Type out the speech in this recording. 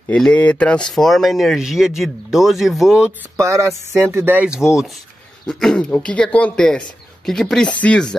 Ele transforma a energia de 12 volts para 110 volts. O que que acontece? O que que precisa?